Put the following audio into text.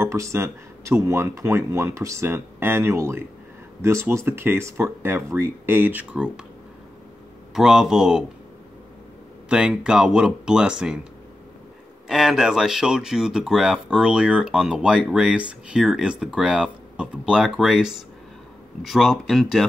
To 1.1% annually. This was the case for every age group. Bravo! Thank God, what a blessing. And as I showed you the graph earlier on the white race, here is the graph of the black race. Drop in death.